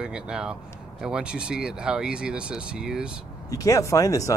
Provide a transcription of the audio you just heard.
Doing it now, and once you see it, how easy this is to use. You can't find this on.